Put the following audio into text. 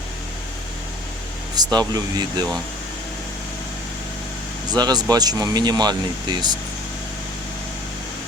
Вставлю в відео. Зараз бачимо мінімальний тиск.